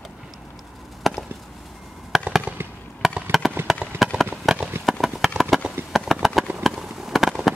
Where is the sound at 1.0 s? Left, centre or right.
Centre.